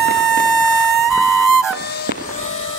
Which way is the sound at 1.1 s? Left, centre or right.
Centre.